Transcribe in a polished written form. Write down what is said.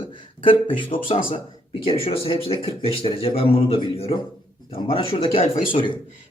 45 90 ise bir kere şurası hepsi de 45 derece. Ben bunu da biliyorum. Tamam, bana şuradaki alfayı soruyor.